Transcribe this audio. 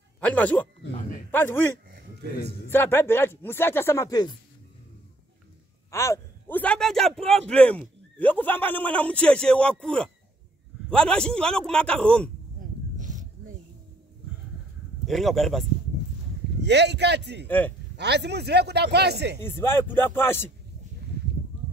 Handi mazviwa? Panzi wi. Saka Bhaibheri rati musaita samapenzi. Usabeta problem yekufamba nemwana mucheche wakura. Vanhu vazhinji vanokumaka wrong. Ringa kugare pasi. Ye ikati. Asi muzive kuda kwaShe. Izivai kuda kwaShe.